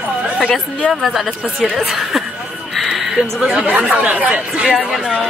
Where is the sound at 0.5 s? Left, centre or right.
Left.